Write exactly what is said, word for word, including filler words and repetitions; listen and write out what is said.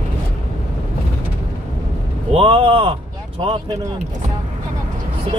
와, 저 앞에는.